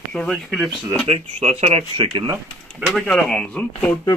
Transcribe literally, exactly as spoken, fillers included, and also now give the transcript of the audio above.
Şuradaki klipsi de tek tuşla açarak şu şekilde bebek arabamızın torpido.